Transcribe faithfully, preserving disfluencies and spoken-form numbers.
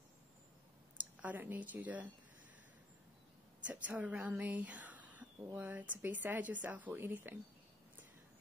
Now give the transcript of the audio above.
I don't need you to tiptoe around me or to be sad yourself or anything.